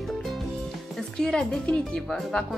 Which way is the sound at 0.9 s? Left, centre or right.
Centre.